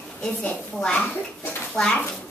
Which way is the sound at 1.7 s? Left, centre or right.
Centre.